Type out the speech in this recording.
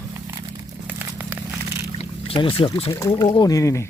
ใส่เสือกอยู่ใส่โอ้โอ้โอ้นี่นี่นี่